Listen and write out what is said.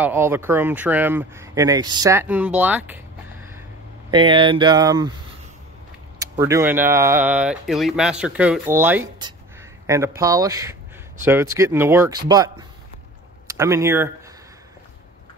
All the chrome trim in a satin black, and we're doing Elite Mastercoat light and a polish, so it's getting the works. But I'm in here.